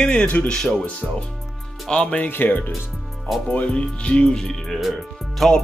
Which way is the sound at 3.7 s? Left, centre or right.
Left.